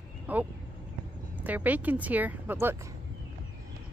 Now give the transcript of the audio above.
Oh, their bacon's here, but look.